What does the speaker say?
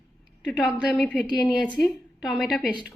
একটু টক দই আমি ফেটিয়ে নিয়েছি, টমেটো পেস্ট।